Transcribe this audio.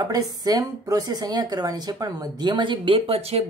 આપણે same process અહીંયા કરવાની છે, પણ મધ્યમાં જે બે પદ છે.